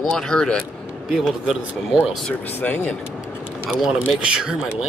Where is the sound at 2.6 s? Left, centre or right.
Left.